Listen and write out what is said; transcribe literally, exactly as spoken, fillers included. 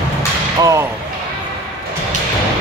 Oh.